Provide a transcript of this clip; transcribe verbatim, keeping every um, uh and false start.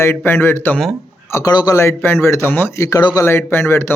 Light point పెడతాము, అక్కడ ఒక లైట్ పాయింట్ పెడతాము, ఇక్కడ ఒక లైట్ పాయింట్ పెడతాము.